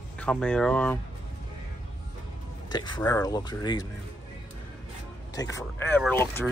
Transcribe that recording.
Combinator arm. Take forever to look through these, man. Take forever to look through.